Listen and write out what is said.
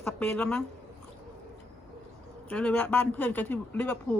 สเปนแล้วมั้ง แล้วเลยแวะบ้านเพื่อนกันที่ลิเวอร์พูล